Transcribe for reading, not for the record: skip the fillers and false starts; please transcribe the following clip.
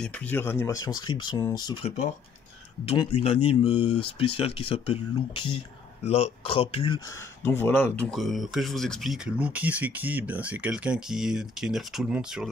Et plusieurs animations scribe se préparent, dont une anime spéciale qui s'appelle Lookie la crapule. Donc voilà, donc que je vous explique, Lookie c'est qui? Eh bien, c'est quelqu'un qui énerve tout le monde sur